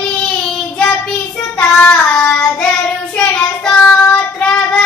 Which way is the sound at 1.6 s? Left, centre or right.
Centre.